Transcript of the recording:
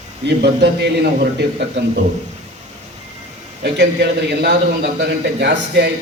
ಈ ಬದ್ಧತೆಯಲ್ಲಿ ನಾವು ಹೊರಟಿರ್ತಕ್ಕಂಥವ್ರು. ಯಾಕೆಂತ ಹೇಳಿದ್ರೆ ಎಲ್ಲಾದರೂ ಒಂದು ಅರ್ಧ ಗಂಟೆ ಜಾಸ್ತಿ ಆಯಿತು.